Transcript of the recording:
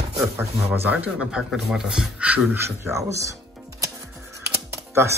Das packen wir beiseite und dann packen wir doch mal das schöne Stück hier aus. Das